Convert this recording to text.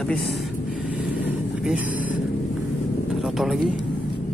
Habis. Habis. Kita totol lagi.